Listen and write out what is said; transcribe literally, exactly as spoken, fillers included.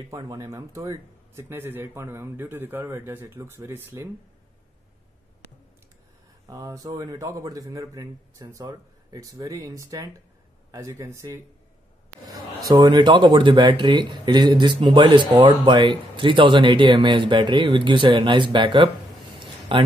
eight point one millimeters, though its thickness is eight point one millimeters, due to the curved edges it looks very slim. Uh, so when we talk about the fingerprint sensor, it's very instant, as you can see. So when we talk about the battery, it is this mobile is powered by three thousand eighty milliamp hour battery, which gives a nice backup. And